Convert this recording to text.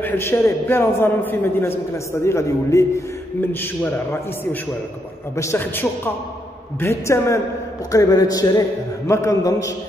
بحال شارع بيرانزانون في مدينة مكناس ستادي غادي يولي من الشوارع الرئيسية والشوارع الكبار. باش تاخذ شقه بهذا الثمن وقريبه لهذا الشارع ما كنظنش.